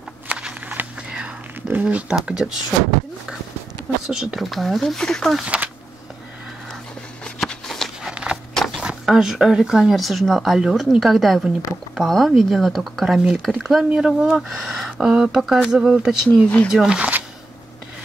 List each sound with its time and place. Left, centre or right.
0.3 s walk: centre
1.7 s speech: right
4.1 s speech: centre
5.3 s speech: centre
7.2 s a sound: centre
8.0 s walk: centre
8.5 s a sound: centre
8.8 s speech: centre